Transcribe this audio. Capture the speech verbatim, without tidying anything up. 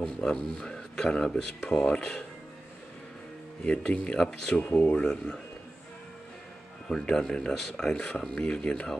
Um am Cannabisport ihr Ding abzuholen und dann in das Einfamilienhaus.